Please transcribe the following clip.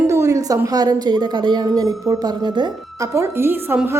ചെന്തൂരിൽ സംഹാരം ചെയ്ത കഥയാണ് ഞാൻ ഇപ്പോൾ പറഞ്ഞത്. അപ്പോൾ ഈ സംഹാര